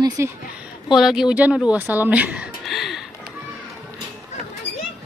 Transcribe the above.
Ini sih kalau lagi hujan, aduh wassalam deh.